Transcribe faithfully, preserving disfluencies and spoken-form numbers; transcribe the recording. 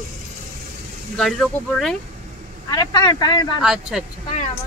गाड़ी रोको बोल रहे हैं। अरे पैन पैन। अच्छा अच्छा।